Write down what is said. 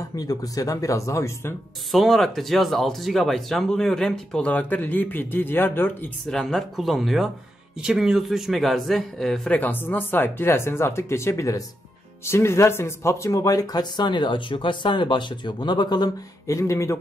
Mi 9S'den biraz daha üstün. Son olarak da cihazda 6 GB RAM bulunuyor. RAM tipi olarak da LPDDR4X RAM'ler kullanılıyor. 2133 MHz frekans hızına sahip. Dilerseniz artık geçebiliriz. Şimdi dilerseniz PUBG Mobile'i kaç saniyede açıyor, kaç saniyede başlatıyor buna bakalım. Elimde Mi